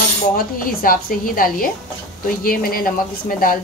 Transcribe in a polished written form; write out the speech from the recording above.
बहुत ही हिसाब से ही डालिए। तो ये मैंने नमक इसमें डाल।